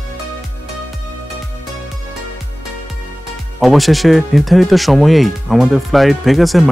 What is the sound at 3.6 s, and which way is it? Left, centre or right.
Speech, centre.